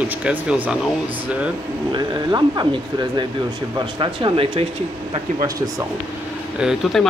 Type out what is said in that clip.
Sztuczkę związaną z lampami, które znajdują się w warsztacie, a najczęściej takie właśnie są. Tutaj